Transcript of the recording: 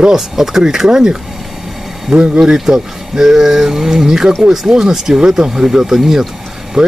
Раз открыть краник, будем говорить так, никакой сложности в этом, ребята, нет.